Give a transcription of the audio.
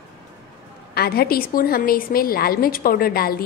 आधा टीस्पून हमने इसमें लाल मिर्च पाउडर डाल दी।